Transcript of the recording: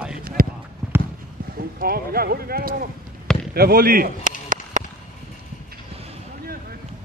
Komm, egal, hol den anderen noch. Ja, Wolli.